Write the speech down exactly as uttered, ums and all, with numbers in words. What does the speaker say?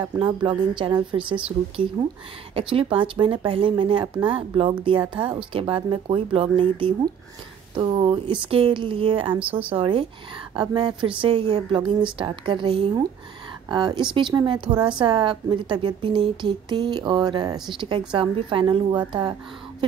अपना blogging channel फिर से शुरू की हूँ। एक्चुअली पाँच महीने पहले मैंने अपना ब्लॉग दिया था, उसके बाद मैं कोई ब्लॉग नहीं दी हूँ, तो इसके लिए I am so sorry. अब मैं फिर से ये ब्लॉगिंग स्टार्ट कर रही हूँ। इस बीच में मैं थोड़ा सा, मेरी तबीयत भी नहीं ठीक थी और सृष्टि का एग्ज़ाम भी फाइनल हुआ था, फिर।